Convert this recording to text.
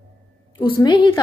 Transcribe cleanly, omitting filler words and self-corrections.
उसमें ही।